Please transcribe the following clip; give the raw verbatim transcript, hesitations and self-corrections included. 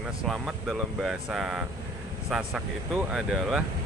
Nah, selamat dalam bahasa Sasak itu adalah.